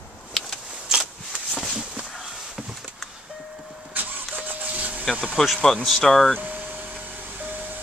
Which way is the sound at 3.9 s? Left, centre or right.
Right.